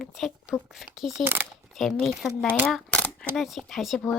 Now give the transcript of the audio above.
책 북 squishy 재미있었나요? 하나씩 다시 보여.